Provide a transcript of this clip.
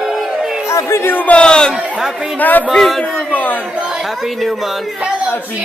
Happy New Month! Happy New Month! Happy New Month! Happy New Month! Happy.